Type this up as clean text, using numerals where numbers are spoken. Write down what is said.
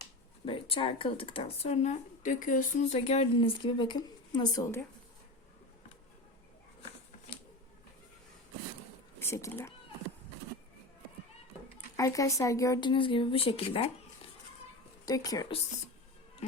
Böyle çalkaladıktan sonra döküyorsunuz ve gördüğünüz gibi bakın nasıl oluyor. Bu şekilde. Arkadaşlar, gördüğünüz gibi bu şekilde döküyoruz.